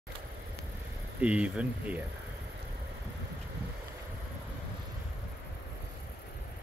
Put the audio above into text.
Even here.